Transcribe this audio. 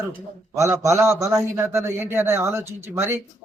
వాళ్ళ బలహీనతలు ఏంటి అని ఆలోచించి మరి.